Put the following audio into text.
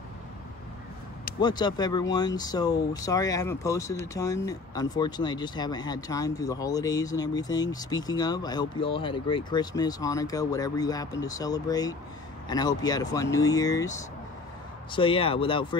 What's up, everyone? So, sorry I haven't posted a ton. Unfortunately, I just haven't had time through the holidays and everything. Speaking of, I hope you all had a great Christmas, Hanukkah, whatever you happen to celebrate. And I hope you had a fun New Year's. So yeah, without further